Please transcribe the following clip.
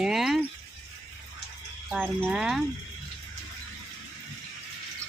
பாருங்கள்.